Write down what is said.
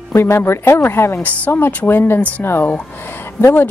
remembered ever having so much wind and snow. Village.